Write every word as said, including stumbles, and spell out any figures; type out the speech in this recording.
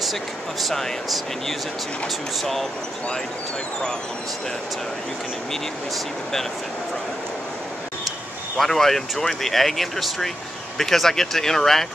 Of science and use it to, to solve applied type problems that uh, you can immediately see the benefit from. Why do I enjoy the ag industry? Because I get to interact.